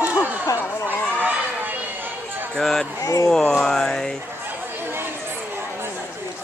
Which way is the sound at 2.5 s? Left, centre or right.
Centre.